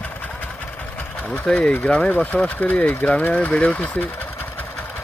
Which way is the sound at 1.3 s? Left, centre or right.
Centre.